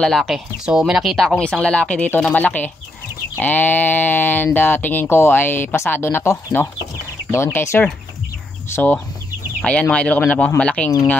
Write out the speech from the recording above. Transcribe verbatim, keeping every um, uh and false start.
Lalaki. So may nakita akong isang lalaki dito na malaki. And uh, tingin ko ay pasado na to, no? Doon kay sir. So ayan mga idol ko na po, malaking uh,